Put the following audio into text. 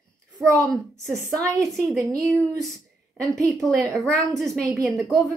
from society, the news, and people around us, maybe in the government.